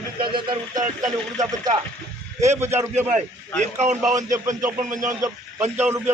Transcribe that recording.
45, 48, 49, 49, 50, એ 50 રૂપિયા ભાઈ. 51, 52, 53, 54, 55, 55 રૂપિયા.